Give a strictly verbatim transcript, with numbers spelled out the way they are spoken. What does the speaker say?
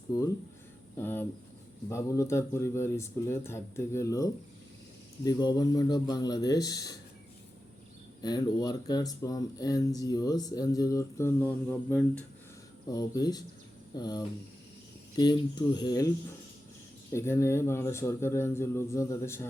School. Babul ও তার পরিবার স্কুলে থাকতে গেল। The government of Bangladesh and workers from N G Os, N G O অর্থ non government office, came to help. এখানে বাংলাদেশ সরকারের এনজিও লোকজন তাদের।